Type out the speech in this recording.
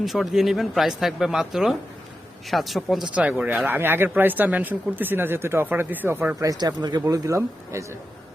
Screenshot দিয়ে নেবেন। Price থাকবে মাত্র 750 টাকা করে। আর আমি আগের প্রাইসটা মেনশন করতেছি না, যেহেতু এটা অফারে দিচ্ছি, অফারের প্রাইসটা আপনাদেরকে বলে দিলাম। এই যে।